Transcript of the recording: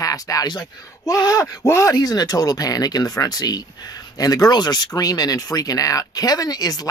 Passed out. He's like, what? What? He's in a total panic in the front seat. And the girls are screaming and freaking out. Kevin is